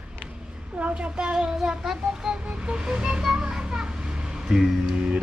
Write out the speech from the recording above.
เราจะไป ตื